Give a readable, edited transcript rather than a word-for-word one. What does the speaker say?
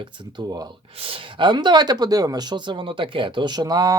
Акцентували. Ну, давайте подивимося, що це воно таке. Тому що на